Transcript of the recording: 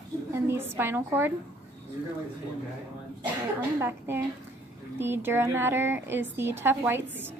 And the spinal cord, right on the back there. The dura mater is the tough white.